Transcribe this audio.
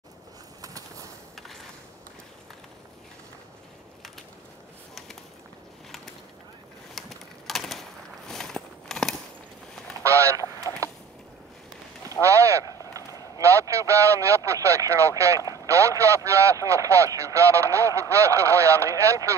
Brian. Ryan, not too bad on the upper section, okay? Don't drop your ass in the flush. You've got to move aggressively on the entry.